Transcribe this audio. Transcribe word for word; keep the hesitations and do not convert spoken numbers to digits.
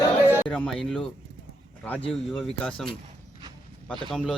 ఇందిరమ్మ ఇండ్లు రాజీవ్ యువ వికాసం పథకంలో.